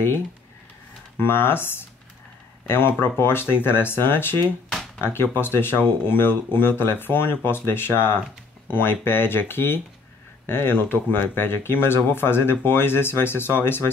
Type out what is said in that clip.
Mas é uma proposta interessante. Aqui eu posso deixar o meu telefone, eu posso deixar um iPad aqui, né? Eu não tô com o meu iPad aqui, mas eu vou fazer depois. Esse vai ser